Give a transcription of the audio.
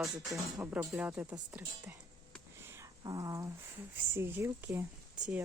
Обробляти та стригти. Всі гілки ці.